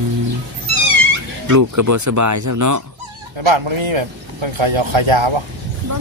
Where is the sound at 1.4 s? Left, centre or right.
Right.